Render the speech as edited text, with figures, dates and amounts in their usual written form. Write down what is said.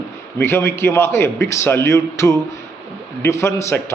மிக முக்கியமாக a big salute to defence sector.